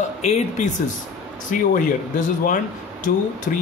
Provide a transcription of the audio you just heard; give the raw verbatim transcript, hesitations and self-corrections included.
Eight pieces. See over here. This is one, two, three.